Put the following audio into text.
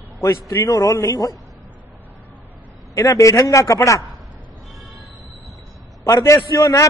કોઈ સ્ત્રીનો રોલ નહીં હોય? એના બેઢંગા કપડા, પરદેશીઓના.